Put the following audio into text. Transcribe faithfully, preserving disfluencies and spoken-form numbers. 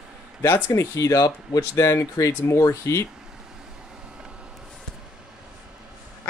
That's gonna heat up, which then creates more heat.